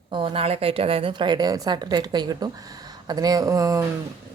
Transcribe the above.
നാളെ ആയിട്ട്, അതായത് ഫ്രൈഡേ സാറ്റർഡേ ആയിട്ട് കൈ കിട്ടും. അതിന്.